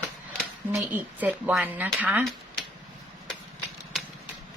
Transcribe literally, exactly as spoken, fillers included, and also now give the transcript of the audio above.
ในอีก เจ็ด วันนะคะ